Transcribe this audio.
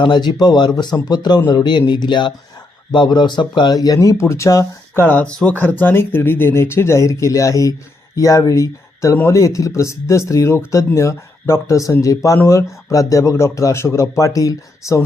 तानाजी पवार व संपतराव नरोडे यांनी दिल्या. बाबुराव सपकाळ यांनी पुढच्या काळात स्वखर्चाने तिरडी देण्याचे जाहीर केले आहे. यावेळी तळमावले येथील प्रसिद्ध स्त्रीरोग तज्ज्ञ डॉक्टर संजय पानवळ, प्राध्यापक डॉक्टर अशोकराव पाटील.